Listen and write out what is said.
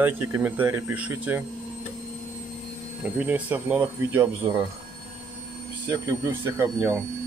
Лайки, комментарии пишите. Увидимся в новых видеообзорах. Всех люблю, всех обнял.